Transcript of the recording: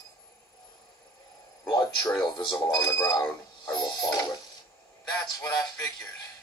Blood trail visible on the ground. I will follow it. That's what I figured.